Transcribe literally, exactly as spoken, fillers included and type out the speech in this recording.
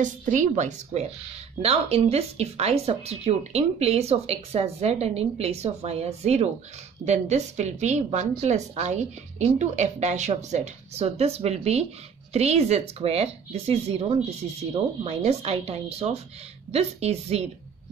Three y square. Now in this, if I substitute in place of x as z and in place of y as zero, then this will be one plus I into f dash of z. So this will be three z square, this is zero and this is zero, minus I times of this is zero.